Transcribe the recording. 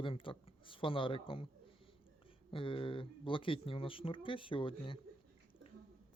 Будемо так, з фонариком. Блакитні у нас шнурки сьогодні.